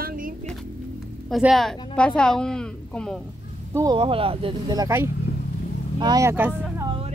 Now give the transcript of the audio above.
O sea, pasa un como tubo bajo de la calle. Ay, acá.